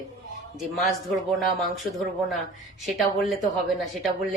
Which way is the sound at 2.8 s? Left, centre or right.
Centre.